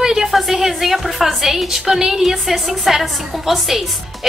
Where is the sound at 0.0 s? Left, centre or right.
Centre.